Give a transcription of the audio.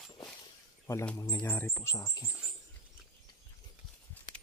Walang mangyayari po sa akin.